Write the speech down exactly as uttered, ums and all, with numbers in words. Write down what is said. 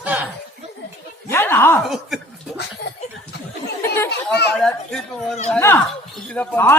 ஏன்னா திருப்பி ஒரு வாய் அண்ணா. இதை.